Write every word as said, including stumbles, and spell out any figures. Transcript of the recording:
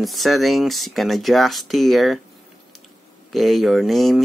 Settings, you can adjust here. Okay, your name.